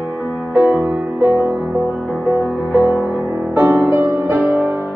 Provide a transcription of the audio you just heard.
(no speech)